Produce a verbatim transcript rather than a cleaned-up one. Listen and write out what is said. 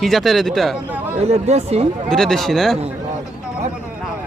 কি জাতের এই দুটা? এলে দেশি। দুটা দেশি না?